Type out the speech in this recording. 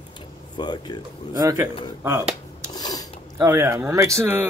Fuck it. Let's Okay. do it. Oh yeah, we're mixing.